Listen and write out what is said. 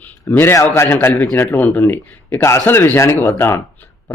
మీరే అవకాశం కల్పించినట్లు ఉంటుంది. ఇక అసలు విషయానికి వద్దాం.